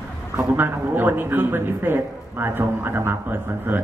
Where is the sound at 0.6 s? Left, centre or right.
Right.